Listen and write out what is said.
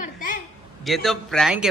ये तो प्रैंक है।